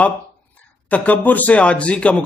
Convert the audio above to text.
तकब्बुर से आजिज़ी का।